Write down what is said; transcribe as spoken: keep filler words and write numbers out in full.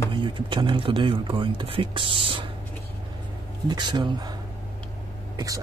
My YouTube channel. Today we're going to fix Nexcell X.